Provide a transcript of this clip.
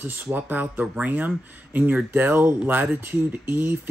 To swap out the RAM in your Dell Latitude E.